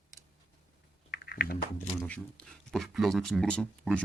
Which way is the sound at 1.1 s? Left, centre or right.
Left.